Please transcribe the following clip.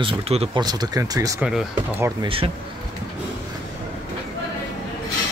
To other parts of the country is kind of a hard mission.